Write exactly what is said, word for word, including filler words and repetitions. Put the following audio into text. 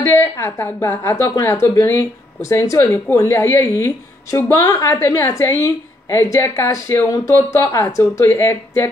Àtàgbà, àtọkùnrin àtobìnrin, kò sẹ́ni tí ò ní kúrò nílé ayé yìí. Ṣùgbọ́n àtẹ̀mí àtẹ̀yin, ẹ jẹ́ ká ṣe ohun tó tọ́ àti ohun tó yẹ. Ẹ jẹ́.